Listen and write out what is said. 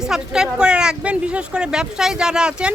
Subscribe করে রাখবেন, বিশেষ করে ব্যবসায়ী যারা আছেন।